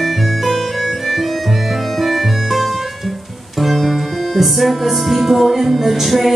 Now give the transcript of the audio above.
The circus people in the train.